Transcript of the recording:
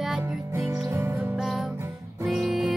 That you're thinking about. Leave.